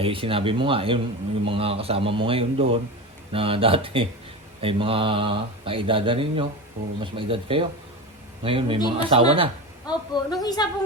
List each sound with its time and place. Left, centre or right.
0.0 s speech: centre
9.8 s a woman's voice: centre